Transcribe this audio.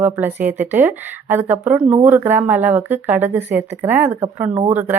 கருவேப்பிலை சேர்த்துட்டு அதுக்கப்புறம் 100 கிராம் அளவுக்கு கடுகு சேர்த்துக்கிறேன். அதுக்கப்புறம் 100 கிராம்.